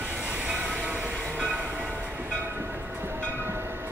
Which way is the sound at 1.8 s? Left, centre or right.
Right.